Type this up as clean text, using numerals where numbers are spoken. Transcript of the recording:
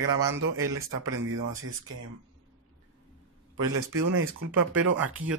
Grabando, él está prendido, así es que pues les pido una disculpa, pero aquí yo